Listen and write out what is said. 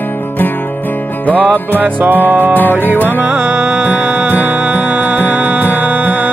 God bless all you women.